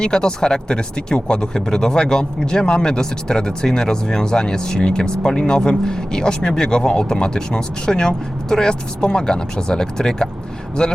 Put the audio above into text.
Wynika to z charakterystyki układu hybrydowego, gdzie mamy dosyć tradycyjne rozwiązanie z silnikiem spalinowym i ośmiobiegową automatyczną skrzynią, która jest wspomagana przez elektryka. W